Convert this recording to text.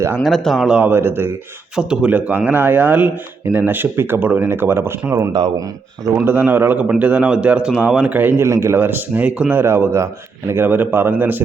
അങ്ങനത്തെ ആളാവരുത്. ഫത്തുഹുലക്കും, അങ്ങനെ ആയാൽ നിന്നെ നശിപ്പിക്കപ്പെടും, നിനക്ക് പല പ്രശ്നങ്ങളുണ്ടാകും. അതുകൊണ്ട് തന്നെ ഒരാൾക്ക് പണ്ഡിതനോ വിദ്യാർത്ഥിനോ ആവാൻ കഴിഞ്ഞില്ലെങ്കിൽ അവരെ സ്നേഹിക്കുന്നവരാവുക, അല്ലെങ്കിൽ അവർ പറഞ്ഞതനുസരിച്ച്.